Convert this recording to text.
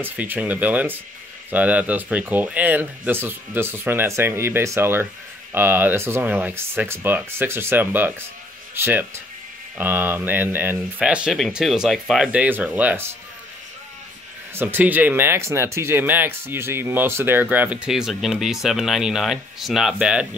Featuring the villains. So I thought that was pretty cool. And this was from that same eBay seller. This was only like $6, $6 or $7 shipped. And fast shipping too. It was like 5 days or less. Some TJ Maxx. Now TJ Maxx, usually most of their graphic tees are going to be $7.99. It's not bad.